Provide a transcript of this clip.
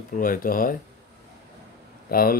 প্রবাহিত হয়। তাহলে।